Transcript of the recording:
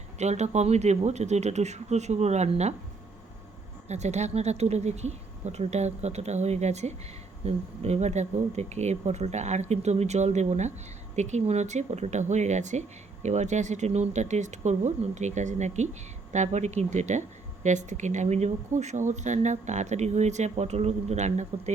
জলটা কমই দেবো, যেহেতু এটা একটু শুকনো শুকনো রান্না। আচ্ছা, ঢাকনাটা তুলে দেখি পটলটা কতটা হয়ে গেছে। এবার দেখো, দেখি এই পটলটা আর কিন্তু আমি জল দেবো না, দেখেই মনে হচ্ছে পটলটা হয়ে গেছে। এবার জাস্ট একটু নুনটা টেস্ট করবো, নুন ঠিক আছে নাকি, তারপরে কিন্তু এটা গ্যাস থেকে নামিয়ে নেবো। খুব সহজ রান্না, তাড়াতাড়ি হয়ে যায়। পটলও কিন্তু রান্না করতে।